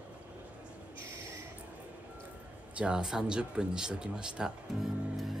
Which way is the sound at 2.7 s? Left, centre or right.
Centre.